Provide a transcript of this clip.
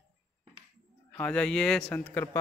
आ जाइए संत कृपा।